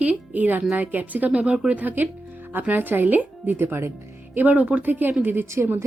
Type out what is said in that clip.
এই রান্নায় ক্যাপসিকাম ব্যবহার করে থাকেন, আপনারা চাইলে দিতে পারেন। এবার ওপর থেকে আমি দিয়ে দিচ্ছি এর মধ্যে।